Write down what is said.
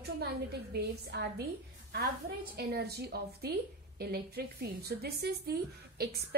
Electromagnetic waves are the average energy of the electric field. So this is the